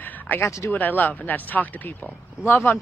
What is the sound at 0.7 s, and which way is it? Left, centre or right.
Speech, left.